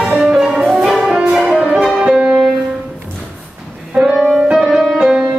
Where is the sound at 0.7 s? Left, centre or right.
Centre.